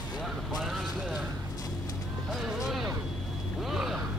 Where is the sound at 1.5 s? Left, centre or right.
Left.